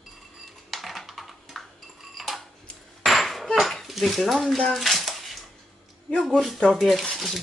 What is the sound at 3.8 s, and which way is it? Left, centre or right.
Speech, centre.